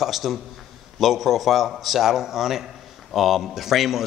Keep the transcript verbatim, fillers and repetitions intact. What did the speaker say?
Custom low profile saddle on it. Um, the frame was